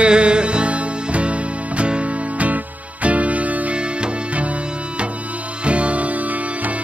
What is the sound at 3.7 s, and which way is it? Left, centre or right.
Music, right.